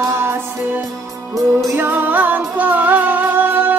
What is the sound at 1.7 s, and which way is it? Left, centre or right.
Music, right.